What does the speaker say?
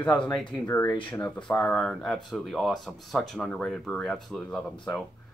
2018 variation of the Fire Iron, absolutely awesome. Such an underrated brewery, absolutely love them. So